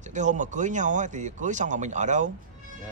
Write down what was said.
Cái hôm mà cưới nhau ấy thì cưới xong rồi mình ở đâu?